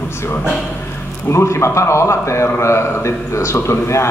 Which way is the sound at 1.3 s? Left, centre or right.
Left.